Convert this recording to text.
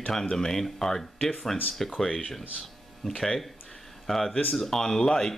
Time domain are difference equations. Okay, this is unlike